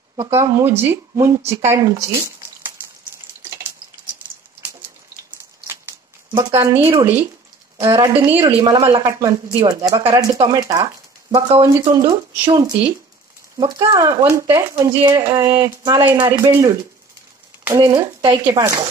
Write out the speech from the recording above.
ಬೊಕ್ಕ ಮೂಜಿ ಮುಂಚಿ ಕಾಯಿ ಮುಂಚಿ, ಬೊಕ್ಕ ನೀರುಳ್ಳಿ ರಡ್ಡು ನೀರುಳ್ಳಿ ಮಲ್ಲ ಮಲ್ಲ ಕಟ್ ಮಂತ್ ದೀವೊಂದೆ, ಬೊಕ್ಕ ರಡ್ಡು ಟೊಮೆಟೊ, ಬೊಕ್ಕ ಒಂಜಿ ತುಂಡು ಶುಂಠಿ, ಬೊಕ್ಕ ಒಂತೆ ಒಂಜಿ ನಾಲೈನಾರಿ ಬೆಳ್ಳುಳ್ಳಿ ಒಂದೇನು ತೈಕೆ ಪಾಡ್ದ.